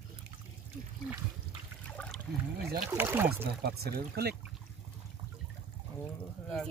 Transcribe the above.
ওই যার কত মাছ পাচ্ছে রে খোলে।